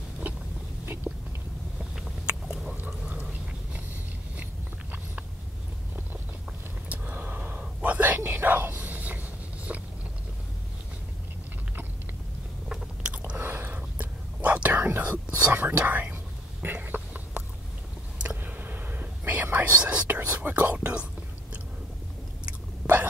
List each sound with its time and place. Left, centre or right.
0.3 s vehicle: right
1.1 s chewing: right
2.2 s a sound: centre
6.9 s whispering: right
8.2 s a sound: right
9.7 s biting: right
13.4 s whispering: right
16.6 s a sound: right
18.4 s whispering: right
22.5 s chewing: right